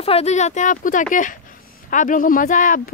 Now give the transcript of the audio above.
Further जाते हैं आपको, ताकि आप लोगों को मज़ा आए। आप।